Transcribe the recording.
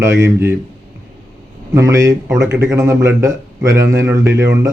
ഉണ്ടാകുകയും ചെയ്യും. നമ്മൾ ഈ അവിടെ കെട്ടിക്കിടന്ന ബ്ലഡ് വരുന്നതിനുള്ള ഡിലേ കൊണ്ട്.